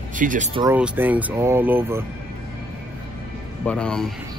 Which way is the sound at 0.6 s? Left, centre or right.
Centre.